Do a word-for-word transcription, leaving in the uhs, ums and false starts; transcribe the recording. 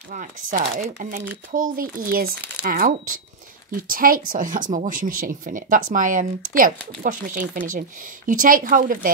Like so, and then you pull the ears out. You take, sorry, that's my washing machine finish. That's my, um, yeah, washing machine finishing. You take hold of this.